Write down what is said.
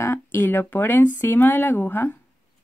Hilo por encima de la aguja.